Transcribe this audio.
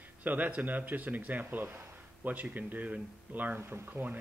So that's enough, just an example of what you can do and learn from